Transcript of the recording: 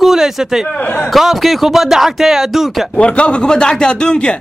Guulaysatay koobkii kubadda cagta ee adduunka. War koobka kubadda cagta adduunka.